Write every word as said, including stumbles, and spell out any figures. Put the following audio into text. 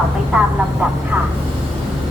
ไปตามลำดับค่ะ